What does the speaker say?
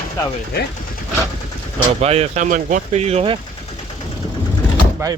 આવે છે. તો ભાઈએ સામાન ગોઠવી દીધો છે. ભાઈ.